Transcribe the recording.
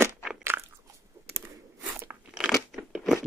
(no speech)